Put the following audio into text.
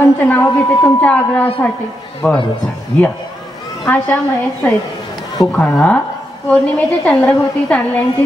नाव घेते तुमच्या आग्रहासाठी. बरं, या. आशा महेश सैद. उखाणा. पौर्णिमेच्या चंद्रभोवती चांदण्यांची.